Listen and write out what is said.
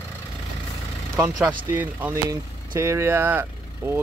Contrasting on the interior, all